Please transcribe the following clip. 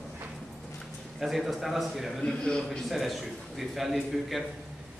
Ezért aztán azt kérem önöktől, hogy szeressük az itt fellépőket.